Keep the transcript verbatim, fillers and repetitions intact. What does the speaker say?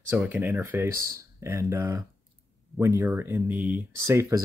so it can interface. And, uh, when you're in the safe position,